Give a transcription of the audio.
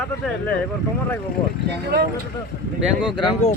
ব্যঙ্গ গ্রাম।